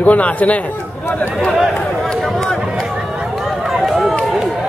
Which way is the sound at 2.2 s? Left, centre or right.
Centre.